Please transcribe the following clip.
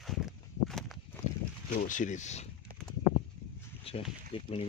જો સિરીઝ છે, એક મિનિટ.